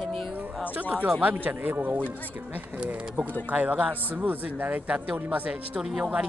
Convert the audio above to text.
ちょっと今日はマミちゃんの英語が多いんですけどね、僕と会話がスムーズに成り立っておりません。独りよがり。